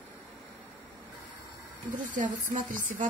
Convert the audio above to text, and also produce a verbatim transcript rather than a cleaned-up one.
Друзья, вот смотрите,